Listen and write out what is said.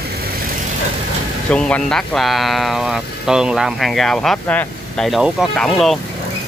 Xung quanh đất là tường làm hàng rào hết đó, đầy đủ có cổng luôn.